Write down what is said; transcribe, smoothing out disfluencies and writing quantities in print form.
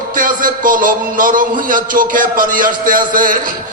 আছে, কলম নরম হইয়া চোখে পানি আসতে আছে।